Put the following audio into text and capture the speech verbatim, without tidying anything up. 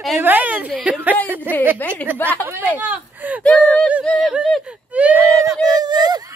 Emergency! Emergency! Very bad.